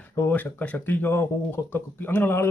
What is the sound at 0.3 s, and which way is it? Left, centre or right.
Speech, left.